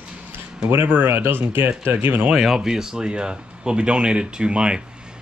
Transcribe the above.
And whatever doesn't get given away, obviously, will be donated to my